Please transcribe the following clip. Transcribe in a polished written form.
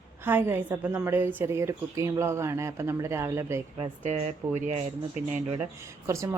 Hi guys, അപ്പം നമ്മുടെ ഒരു ചെറിയൊരു കുക്കിംഗ് വ്ളോഗാണ്. അപ്പം നമ്മൾ രാവിലെ ബ്രേക്ക്ഫാസ്റ്റ് പൂരിയായിരുന്നു. പിന്നെ അതിന്റെ കൂടെ കുറച്ച്.